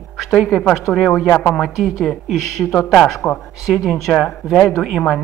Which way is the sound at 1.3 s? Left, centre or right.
Left.